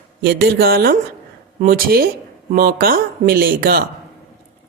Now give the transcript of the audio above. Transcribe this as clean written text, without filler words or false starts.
எதிர்காலம், முझे मौका मिलेगा.